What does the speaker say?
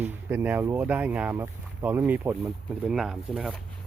เป็นแนวรั้วได้งามครับ ตอนไม่มีผลมันจะเป็นหนามใช่ไหมครับ